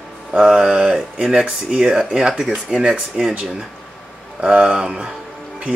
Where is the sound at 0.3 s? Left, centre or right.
Centre.